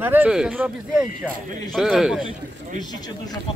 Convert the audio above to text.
Cześć. Nareszcie on robi zdjęcia. Cześć. Jeździcie dużo po